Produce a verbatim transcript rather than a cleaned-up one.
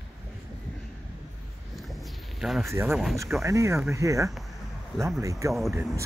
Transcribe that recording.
Don't know if the other one's got any over here. Lovely gardens.